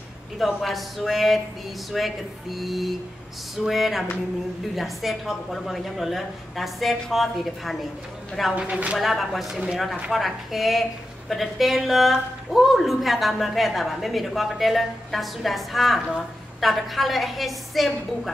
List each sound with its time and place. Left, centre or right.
0.6 s a woman's voice: centre
8.5 s speech: right
8.9 s a woman's voice: centre